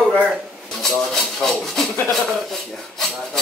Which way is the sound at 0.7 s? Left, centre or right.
Centre.